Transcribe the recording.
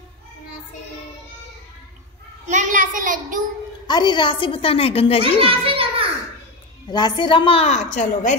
Ma'am ला से लड्डू। अरे रा से बताना है गंगा जी। रा से रमा। रा से रमा, चलो।